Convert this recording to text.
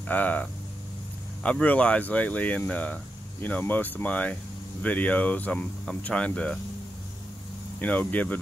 I've realized lately in you know, most of my videos, I'm trying to, you know, give